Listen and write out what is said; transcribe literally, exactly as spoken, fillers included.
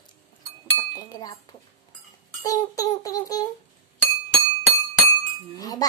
Pakai garpu. Ting ting ting ting. Hmm. Hebat.